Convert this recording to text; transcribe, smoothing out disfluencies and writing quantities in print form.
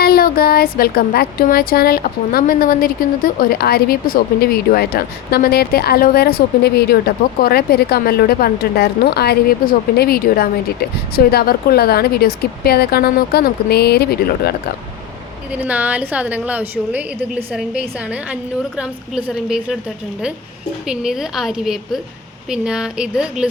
Hello guys, welcome back to my channel. അപ്പോൾ നമ്മ ഇന്ന് വന്നിരിക്കുന്നത് ഒരു ആര്യവേപ്പ് സോപ്പിന്റെ വീഡിയോ ആയിട്ടാണ്. നമ്മൾ നേരത്തെ അലോവേറ സോപ്പിന്റെ വീഡിയോ ഇട്ടപ്പോൾ കുറേ പേര് കമൻറ്റിലൂടെ പറഞ്ഞിട്ടുണ്ടായിരുന്നു ആര്യവേപ്പ് സോപ്പിന്റെ വീഡിയോ ഇടാൻ വേണ്ടിയിട്ട്. സോ ഇത് അവർക്കുള്ളതാണ്. വീഡിയോ സ്കിപ്പ് ചെയ്യാതെ കാണാൻ നോക്കാം. നമുക്ക് നേരെ വീഡിയോയിലോട്ട് കിടക്കാം. ഇതിന് 4 സാധനങ്ങൾ ആവശ്യമുള്ളൂ. ഇത് ഗ്ലിസറിൻ ബേസ് ആണ്. 500 gram glycerin base എടുത്തിട്ടുണ്ട്. പിന്നെ ഇത് ആര്യവേപ്പ്, പിന്നെ ഇത്.